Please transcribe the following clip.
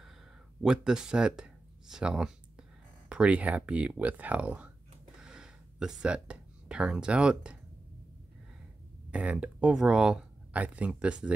with the set. So pretty happy with how the set turns out. And overall, I think this is